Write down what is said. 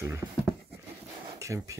캠핑.